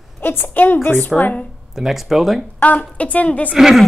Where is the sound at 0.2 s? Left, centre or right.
Left.